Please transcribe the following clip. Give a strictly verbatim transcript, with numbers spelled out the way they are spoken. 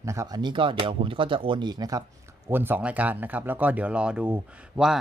นะครับ อันนี้ก็เดี๋ยวผมก็จะโอนอีกนะครับ โอน สอง รายการนะครับ แล้วก็เดี๋ยวรอดูว่า